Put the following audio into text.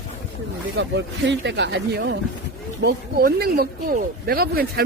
지금 우리가 뭘 가릴 때가 아니요. 먹고, 언능 먹고, 내가 보기엔 잘.